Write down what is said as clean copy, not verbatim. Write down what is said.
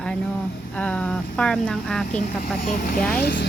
Farm ng aking kapatid, guys.